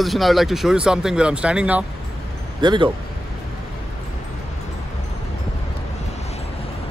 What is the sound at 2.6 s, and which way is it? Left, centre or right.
Speech, centre.